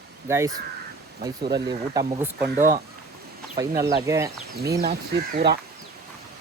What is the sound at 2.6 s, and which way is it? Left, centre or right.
Speech, right.